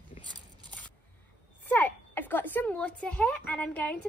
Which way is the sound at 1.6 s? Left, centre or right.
Centre.